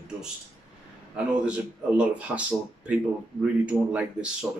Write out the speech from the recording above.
Dust. I know there's a lot of hassle. People really don't like this sort of